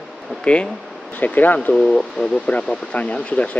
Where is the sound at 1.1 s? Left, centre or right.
Left.